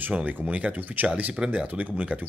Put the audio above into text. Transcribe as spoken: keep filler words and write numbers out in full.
Sono dei comunicati ufficiali, si prende atto dei comunicati.